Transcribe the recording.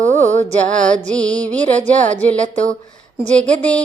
జాజి విరజాజులతో జగదే.